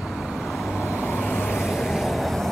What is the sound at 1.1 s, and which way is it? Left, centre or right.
Vehicle, left.